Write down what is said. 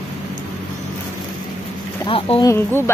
Taong gubat.